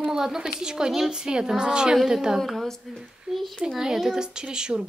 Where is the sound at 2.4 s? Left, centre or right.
Centre.